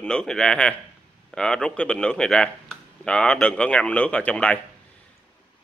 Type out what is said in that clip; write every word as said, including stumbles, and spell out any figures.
Nước này ra ha. Đó, rút cái bình nước này ra. Đó, đừng có ngâm nước ở trong đây.